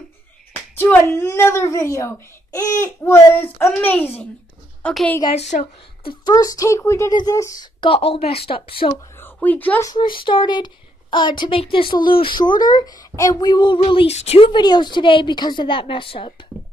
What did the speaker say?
To another video. It was amazing. Okay, you guys, so the first take we did of this got all messed up. So we just restarted to make this a little shorter, and we will release 2 videos today because of that mess up.